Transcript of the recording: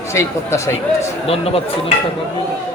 সেই প্রত্যাশাই করছি। ধন্যবাদ সুনন্দা বাবু।